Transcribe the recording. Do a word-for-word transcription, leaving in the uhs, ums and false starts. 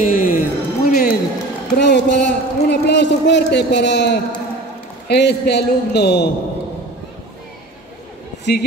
Muy bien. Bravo, para un aplauso fuerte para este alumno. Siguiente.